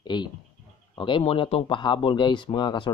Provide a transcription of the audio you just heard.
8. Okay, mo na itong pahabol guys mga.